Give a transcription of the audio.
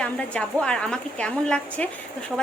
আমরা যাব আর আমাকে কেমন লাগছে তো সবাই।